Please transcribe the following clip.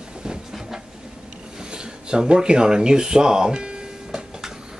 So I'm working on a new song.